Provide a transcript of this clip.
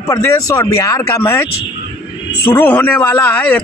प्रदेश और बिहार का मैच शुरू होने वाला है।